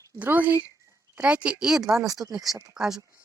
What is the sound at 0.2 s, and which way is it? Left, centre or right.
A woman's voice, right.